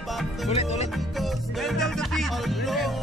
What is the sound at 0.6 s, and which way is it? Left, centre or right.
Speech, centre.